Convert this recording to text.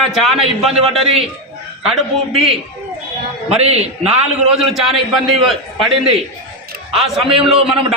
చాలా ఇబ్బంది పడ్డది. కడుపు ఉబ్బి మరి 4 రోజులు చాలా ఇబ్బంది పడింది. ఆ సమయంలో మనం.